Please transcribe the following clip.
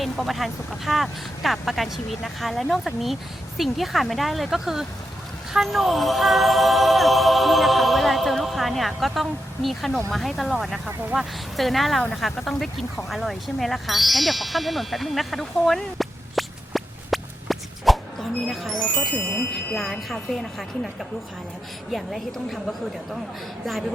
เป็นกรมธรรม์สุขภาพกับประกันชีวิตนะคะ และนอกจากนี้สิ่งที่ขาดไม่ได้เลยก็คือ ขนมค่ะ นี่นะคะ เวลาเจอลูกค้าเนี่ยก็ต้องมีขนมมาให้ตลอดนะคะ เพราะว่าเจอหน้าเรานะคะ ก็ต้องได้กินของอร่อยใช่ไหมล่ะคะงั้นเดี๋ยวขอข้ามถนนแป๊บนึงนะคะทุกคน ตอนนี้นะคะเราก็ถึงร้านคาเฟ่นะคะ ที่นัดกับลูกค้าแล้ว อย่างแรกที่ต้องทำก็คือเดี๋ยวต้องไลน์ไป